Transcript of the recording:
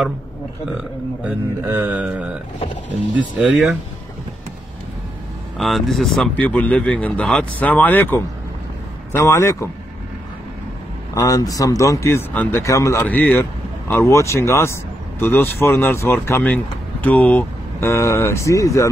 In this area, and this is some people living in the huts. السلام عليكم. السلام عليكم. And some donkeys and the camel are here, are watching us, to those foreigners who are coming to see. They are.